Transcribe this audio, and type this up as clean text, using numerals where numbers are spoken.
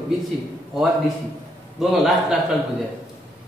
BC और DC दोनों last last वाली भुजा है।